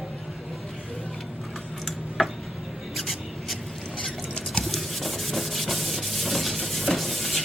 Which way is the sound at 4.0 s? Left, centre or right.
Centre.